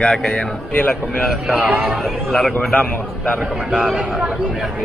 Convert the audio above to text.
Que lleno. Y la comida está, la recomendamos, está recomendada la comida aquí.